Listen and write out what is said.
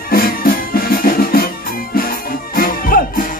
(no speech)